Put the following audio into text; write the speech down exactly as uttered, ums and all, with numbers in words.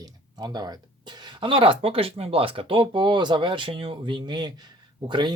Ну, давайте. А ну раз, покажіть мені, будь ласка, то по завершенню війни України.